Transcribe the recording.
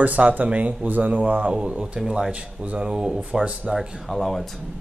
Forçar também usando o Theme Light, usando o Force Dark Allowed.